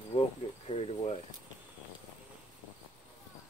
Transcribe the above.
Won't get carried away.